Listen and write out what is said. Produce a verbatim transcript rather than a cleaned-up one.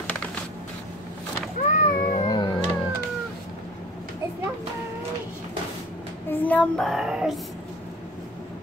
Whoa. It's numbers. It's numbers.